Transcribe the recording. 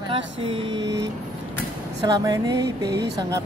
Terima kasih. Selama ini IPI sangat